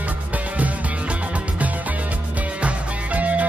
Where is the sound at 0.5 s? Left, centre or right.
Right.